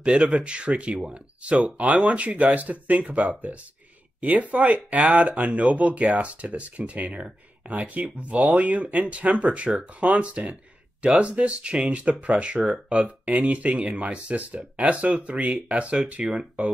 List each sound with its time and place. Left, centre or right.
0.0 s speech: right
12.5 s speech: centre
13.2 s speech: right